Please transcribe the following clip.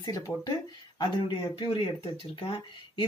மிக்சியில் போட்டு அதனுடைய பியூரி எடுத்து வச்சுருக்கேன்.